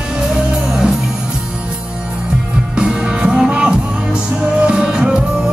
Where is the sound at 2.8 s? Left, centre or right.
Centre.